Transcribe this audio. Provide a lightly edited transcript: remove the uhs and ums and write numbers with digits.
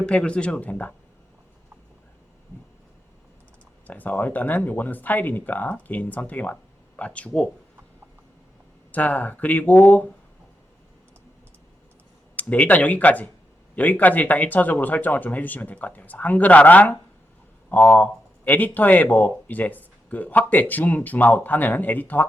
팩을 쓰셔도 된다. 자, 그래서 일단은 요거는 스타일이니까 개인 선택에 맞추고, 자, 그리고 네, 일단 여기까지 일단 1차적으로 설정을 좀 해주시면 될 것 같아요. 그래서 한글화랑 에디터의 뭐 이제 그 확대 줌 아웃 하는 에디터.